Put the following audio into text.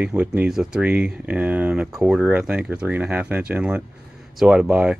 which needs a 3 1/4, I think, or 3.5 inch inlet. So I had to buy.